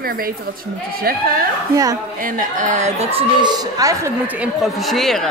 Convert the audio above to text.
Meer weten wat ze moeten zeggen. Ja. En dat ze dus eigenlijk moeten improviseren.